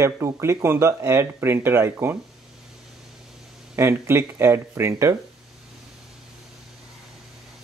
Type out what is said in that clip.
Have to click on the add printer icon and click add printer.